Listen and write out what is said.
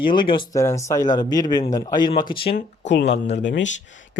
Yılı gösteren sayıları birbirinden ayırmak için kullanılır demiş.